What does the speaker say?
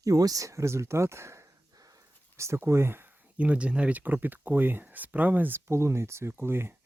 І ось результат ось такої іноді навіть кропіткої справи з полуницею, коли